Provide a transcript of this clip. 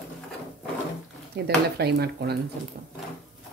ಇದೆಲ್ಲ ಫ್ರೈ ಮಾಡ್ಕೊಳ್ಳೋಣ ಸ್ವಲ್ಪ.